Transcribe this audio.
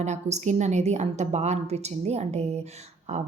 నాకు స్కిన్ అనేది అంత బాగా అనిపించింది. అంటే.